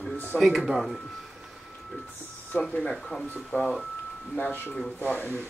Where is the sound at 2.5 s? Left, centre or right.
Left.